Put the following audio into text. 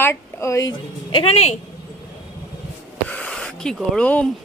আর ওই এখানেই কি গরম।